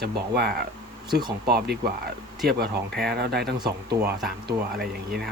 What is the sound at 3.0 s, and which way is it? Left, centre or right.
Speech, right.